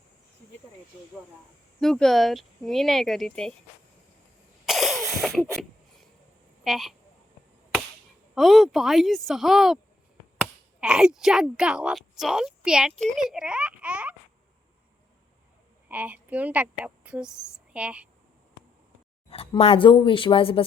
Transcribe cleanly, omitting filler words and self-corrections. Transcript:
तू कर, मी नाही करीत आहे. ओ भाई साहब, आईच्या गावात चल पेटली रे. पिऊन टाकता फुस. माझो विश्वास.